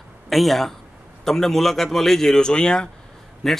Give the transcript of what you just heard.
અહીંયા તમને મુલાકાતમાં લઈ જઈ રહ્યો છું. અહીંયા નેટ.